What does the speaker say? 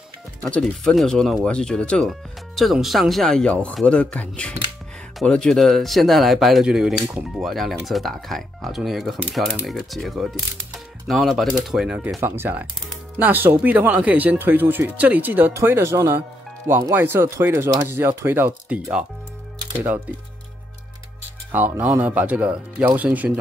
那这里分的时候呢，我还是觉得这种上下咬合的感觉，我都觉得现在来掰了觉得有点恐怖啊。这样两侧打开啊，中间有一个很漂亮的一个结合点，然后呢，把这个腿呢给放下来。那手臂的话呢，可以先推出去。这里记得推的时候呢，往外侧推的时候，它其实要推到底啊，推到底。好，然后呢，把这个腰身旋转。